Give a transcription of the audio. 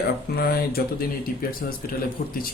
আপনার যতদিন এই ডিপিআরসি হসপিটালে ভর্তি